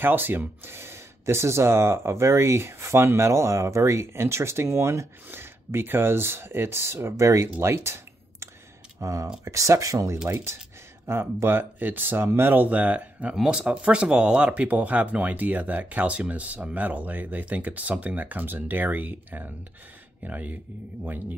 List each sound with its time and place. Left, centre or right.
0.0 s speech: right
7.6 s a sound: right
9.0 s speech: right